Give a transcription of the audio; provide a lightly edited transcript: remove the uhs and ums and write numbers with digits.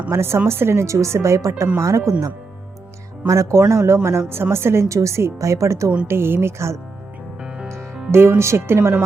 మన సమస్యలను చూసి భయపడటం మానుకుందాం. మన కోణంలో మనం సమస్యలను చూసి భయపడుతూ ఉంటే ఏమీ కాదు. దేవుని శక్తిని మనం